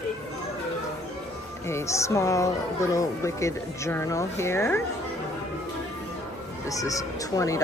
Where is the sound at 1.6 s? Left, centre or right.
Centre.